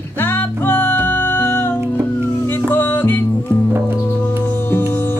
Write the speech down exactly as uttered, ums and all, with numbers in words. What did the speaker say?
Lapho ngigqoke ingubo.